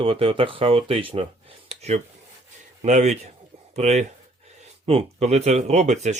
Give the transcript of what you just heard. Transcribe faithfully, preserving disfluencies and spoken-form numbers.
Отак хаотично, щоб навіть при, ну, коли це робиться,